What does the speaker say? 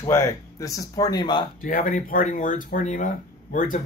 Way. This is Poornima. Do you have any parting words, Poornima? Words of